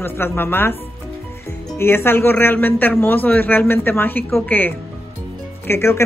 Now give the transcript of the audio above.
Nuestras mamás. Y es algo realmente hermoso, es realmente mágico que creo que